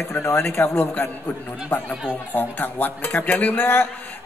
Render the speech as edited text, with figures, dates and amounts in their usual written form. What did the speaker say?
คนละน้อยนะครับร่วมกันอุดหนุนบัตรลำวงของทางวัดนะครับ อย่าลืมนะฮะ